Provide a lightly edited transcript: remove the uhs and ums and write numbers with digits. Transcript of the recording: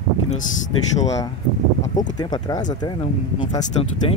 Que nos deixou há pouco tempo atrás, até, não faz tanto tempo.